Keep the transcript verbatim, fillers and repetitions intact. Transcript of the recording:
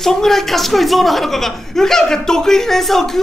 そんぐらい賢い象の花子がうかうか毒入りの餌を食